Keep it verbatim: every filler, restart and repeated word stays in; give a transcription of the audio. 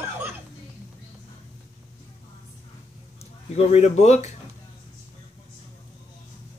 You go read a book?